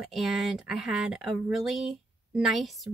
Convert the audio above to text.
And I had a really nice